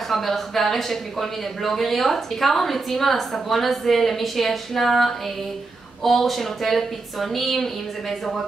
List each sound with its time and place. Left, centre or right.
0.1 s speech: centre